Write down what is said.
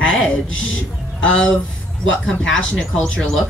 Edge of what compassionate culture looks.